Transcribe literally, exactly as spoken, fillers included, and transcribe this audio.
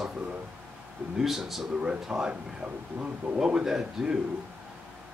Suffer the, the nuisance of the red tide when we have a bloom. But what would that do?